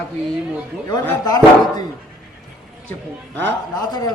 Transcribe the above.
నాకు ఏం వద్దు. ఎవరికైనా దానం వద్దు. చెప్పు. నాతో.